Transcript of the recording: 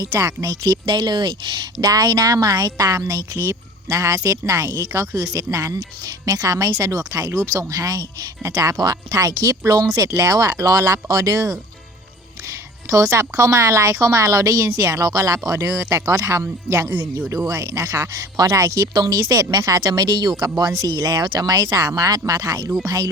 จากในคลิปได้เลย ได้หน้าไม้ตามในคลิปนะคะเซตไหนก็คือเซตนั้นแม่ค้าไม่สะดวกถ่ายรูปส่งให้นะจ๊ะเพราะถ่ายคลิปลงเสร็จแล้วอะรอรับออเดอร์ โทรศัพท์เข้ามาไลน์เข้ามาเราได้ยินเสียงเราก็รับออเดอร์ แต่ก็ทำอย่างอื่นอยู่ด้วยนะคะ พอถ่ายคลิปตรงนี้เสร็จแม่ค้าจะไม่ได้อยู่กับบอนสีแล้วจะไม่สามารถมาถ่ายรูปให้